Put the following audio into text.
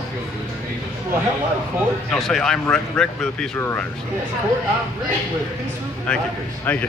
Well, hello, Court. No, say I'm Rick with the Peace River Riders. Yes, Court, I'm Rick with Peace River Thank you. Riders. Thank you.